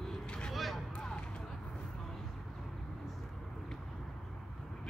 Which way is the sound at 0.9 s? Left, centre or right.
Left.